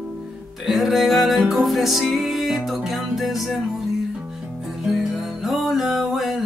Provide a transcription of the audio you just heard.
Te regalo el cofrecito que antes de morir me regaló la abuela.